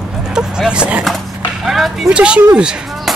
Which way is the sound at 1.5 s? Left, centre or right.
Centre.